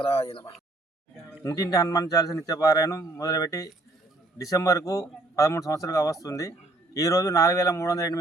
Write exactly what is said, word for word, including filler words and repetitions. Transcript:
నమః. ఇంటింటి హనుమాన్ చాలీసా నిత్యపారాయణం మొదలుపెట్టి డిసెంబర్కు పదమూడు సంవత్సరాలుగా వస్తుంది. ఈరోజు నాలుగు వేల మూడు వందల ఎనిమిది.